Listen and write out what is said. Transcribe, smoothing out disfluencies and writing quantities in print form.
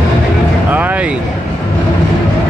All right.